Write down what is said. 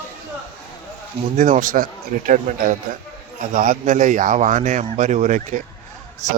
ಮುಂದಿನ ವರ್ಷ ರಿಟೈರ್ಮೆಂಟ್ ಆಗುತ್ತೆ. ಅದಾದಮೇಲೆ ಯಾವ ಆನೆ ಅಂಬಾರಿ ಹೊರೋಕ್ಕೆ.